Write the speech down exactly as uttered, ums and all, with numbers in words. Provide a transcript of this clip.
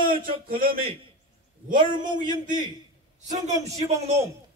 Chak kalami warmong yimti sangam shibang nong.